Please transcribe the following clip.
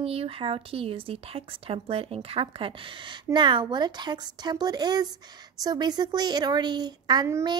You how to use the text template in CapCut. Now, what a text template is, so basically it already anime.